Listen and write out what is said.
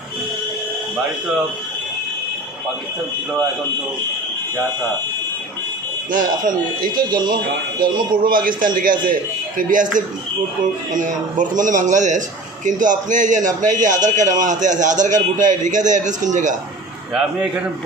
বাড়ি তো পাকিস্তান ছিল, এখন তো ঢাকা। না, আপনার এই তো জন্ম পূর্ব পাকিস্তান, ঠিক আছে, প্রিভিয়াসলি মানে বর্তমানে বাংলাদেশ। কিন্তু আপনি এই যে আধার কার্ড আমার হাতে আছে, আধার card, voter ID, এখানে অ্যাড্রেস কোন জায়গা? আমি এখানে।